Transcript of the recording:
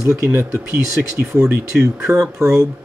Looking at the P6042 current probe.